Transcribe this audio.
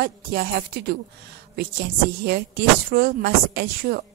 They have to do. We can see here this rule must ensure.